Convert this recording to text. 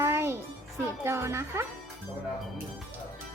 สีจอนะคะ